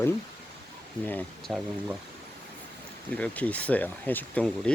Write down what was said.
네, 작은 거 이렇게 있어요. 해식동굴이.